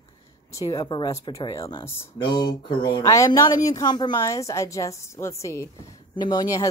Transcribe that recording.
to upper respiratory illness. No corona. I am not immune compromised. I just, let's see. Pneumonia has